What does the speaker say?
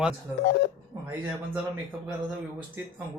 झालं. आई साहेबांचा जरा मेकअप करायचा व्यवस्थित, आंघोळ.